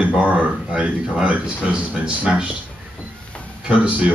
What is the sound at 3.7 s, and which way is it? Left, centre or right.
Speech, right.